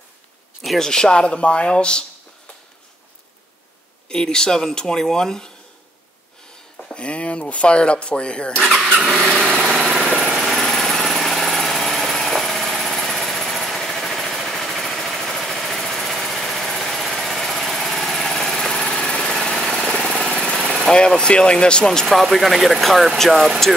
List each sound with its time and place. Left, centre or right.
0.7 s speech: centre
4.1 s speech: centre
6.8 s speech: left
9.0 s vehicle: centre
9.3 s lawn mower: right
9.6 s vehicle: centre
10.3 s a sound: centre
10.6 s vehicle: centre
19.3 s engine: centre
20.8 s speech: left
22.1 s speech: centre